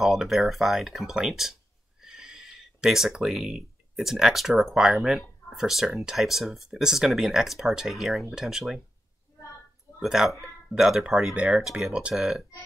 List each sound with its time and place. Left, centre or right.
0.0 s speech: centre
9.9 s speech: centre